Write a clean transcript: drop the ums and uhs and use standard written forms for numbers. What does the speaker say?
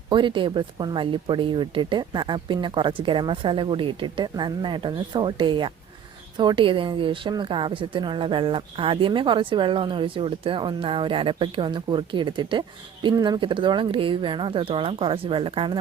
1 table spoon മല്ലിപ്പൊടിയും ഇട്ടിട്ട് പിന്നെ കുറച്ച് ഗരം മസാല കൂടി ഇട്ടിട്ട് നന്നായിട്ടൊന്ന് സോട്ട് ചെയ്യുക. സോട്ട് ചെയ്തതിന് ശേഷം നമുക്ക് ആവശ്യത്തിനുള്ള വെള്ളം, ആദ്യമേ കുറച്ച് വെള്ളം ഒന്ന് ഒഴിച്ച് കൊടുത്ത് ഒന്ന് ആ ഒരു അരപ്പൊക്കെ ഒന്ന് കുറുക്കിയെടുത്തിട്ട് പിന്നെ നമുക്ക് എത്രത്തോളം ഗ്രേവി വേണോ അത്രത്തോളം കുറച്ച് വെള്ളം, കാരണം.